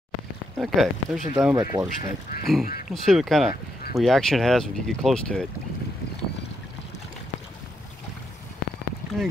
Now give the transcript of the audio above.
Okay, there's a diamondback watersnake. We'll see what kind of reaction it has if you get close to it. There you